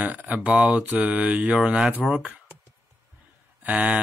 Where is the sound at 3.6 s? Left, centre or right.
Right.